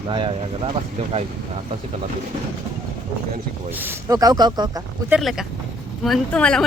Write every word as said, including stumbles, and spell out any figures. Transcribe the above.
नाही, या बसलो काय आता शिकला ते आणि शिकवायचं. हो का, हो का, हो का, हो का, उतरलं का? म्हणून तुम्हाला.